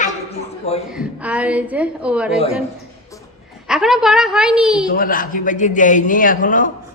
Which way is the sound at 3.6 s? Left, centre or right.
Centre.